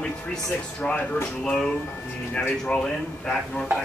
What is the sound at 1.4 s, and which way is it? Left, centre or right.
Speech, centre.